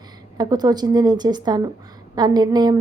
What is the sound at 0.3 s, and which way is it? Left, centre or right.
A woman's voice, centre.